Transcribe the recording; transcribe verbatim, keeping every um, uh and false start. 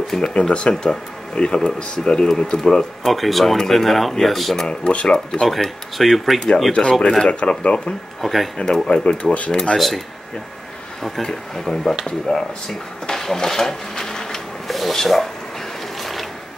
In the, in the center, you have a, see the little bit of blood. Okay, so I want to clean that out? Yes. Yeah, You're gonna wash it out. This Okay, so you break, you Yeah, we just break cut open that. The cut up the open. Okay. And I, I'm going to wash the inside. I see. Yeah. Okay. Okay, I'm going back to the sink one more time. Wash it out.